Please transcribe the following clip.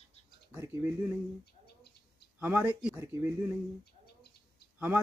घर की वैल्यू नहीं है, हमारे इस घर की वैल्यू नहीं है, हमारे।